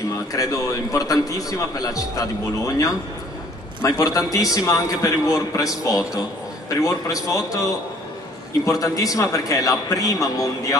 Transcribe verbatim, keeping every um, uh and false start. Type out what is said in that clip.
Credo importantissima per la città di Bologna, ma importantissima anche per il World Press Photo. Per il World Press Photo importantissima perché è la prima mondiale.